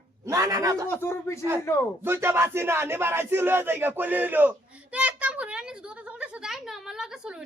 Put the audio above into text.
না না না। 2 বছর বেশি হইলো। দুইটা বাসি না নেবার আইছি, লয়ে যাই গা, কইলে হইলো। তো এক কাম করুন, আমি দুটো চলতেছে তাই না, আমার লগে চলুন।